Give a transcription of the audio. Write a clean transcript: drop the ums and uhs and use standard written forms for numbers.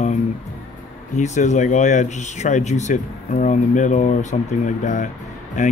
He says like, oh yeah, just try juice it around the middle or something like that. And